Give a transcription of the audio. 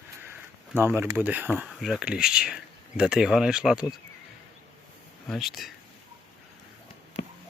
Номер буде, о, вже кліщ. Де ти його знайшла тут? Бачите?